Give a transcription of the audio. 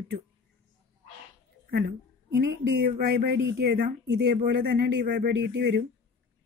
2. കണ്ടോ? ഇനി dy by dt എഴുതാം. ഇതേപോലെ തന്നെ dy by dt വരും.